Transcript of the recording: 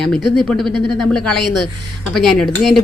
മുറ്റത്ത് നിൽപ്പുണ്ട്, പിന്നെ എന്തിനാ നമ്മൾ കളയുന്നത്? അപ്പം ഞാൻ എടുത്ത് ഞാൻ എന്റെ.